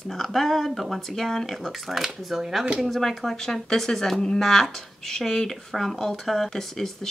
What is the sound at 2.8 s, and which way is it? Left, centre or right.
Speech, centre.